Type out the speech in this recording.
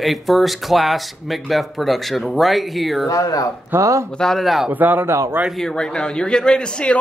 A first-class Macbeth production right here. Without a doubt. Huh? Without a doubt. Without a doubt. Right here, right now. And you're getting ready to see it